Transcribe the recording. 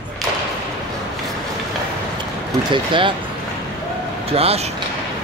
We take that. Josh.